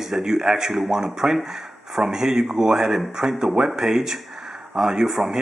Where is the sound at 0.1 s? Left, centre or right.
Centre.